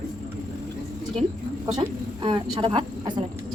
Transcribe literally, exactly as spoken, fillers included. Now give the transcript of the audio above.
Chicken কষা আর সাদা ভাত আর স্যালাড।